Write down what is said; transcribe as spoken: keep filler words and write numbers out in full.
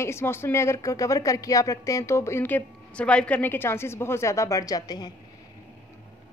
इस मौसम में अगर कवर करके आप रखते हैं तो इनके सर्वाइव करने के चांसेस बहुत ज़्यादा बढ़ जाते हैं।